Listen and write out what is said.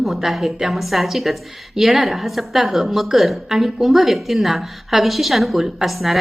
होत आहेत. त्यामुळे साहजिकच येणारा हा सप्ताह मकर आणि कुंभ व्यक्तींना हा विशेष अनुकूल असणार.